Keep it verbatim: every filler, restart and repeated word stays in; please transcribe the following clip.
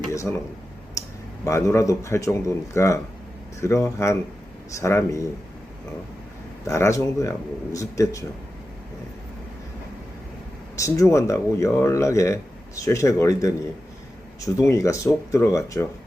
위해서는 마누라도 팔 정도니까 그러한 사람이 어, 나라 정도야 뭐 우습겠죠. 예. 친중한다고 연락에 쇠쇠거리더니 주둥이가 쏙 들어갔죠.